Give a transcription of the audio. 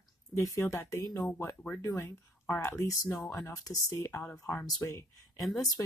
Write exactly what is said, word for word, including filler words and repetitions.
They feel that they know what we're doing, or at least know enough to stay out of harm's way. In this way,